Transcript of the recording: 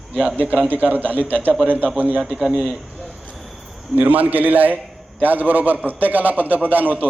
जे आद्य क्रांतिकारक झाले त्याच्यापर्यंत आपण या ठिकाणी निर्माण केलेलं आहे. त्याचबरोबर प्रत्येकाला पंतप्रधान होतो.